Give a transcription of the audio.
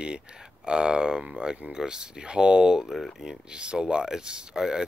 I can go to City Hall. Just a lot. I